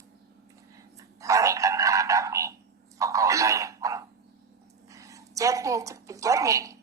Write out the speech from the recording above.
ตอนนี้คันห้าดับนี่ เอาเก้าใส่มัน เจ็ดนี่จะเป็นเจ็ดนี่